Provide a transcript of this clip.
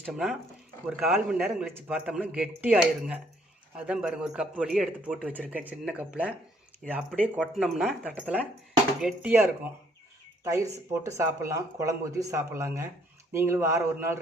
வச்சிட்டோம்னா ஒரு 1/4 மணி நேரம் கழித்து பார்த்தோம்னா கெட்டி ஆயிருங்க. அதுதான் பாருங்கள், ஒரு கப் வழியே எடுத்து போட்டு வச்சுருக்கேன் சின்ன கப்பில். இதை அப்படியே கொட்டினோம்னா தட்டத்தில் கெட்டியாக இருக்கும். தயிர் போட்டு சாப்பிட்லாம், குழம்பு ஊற்றி சாப்பிட்லாங்க. நீங்களும் வாரம் ஒரு நாள்.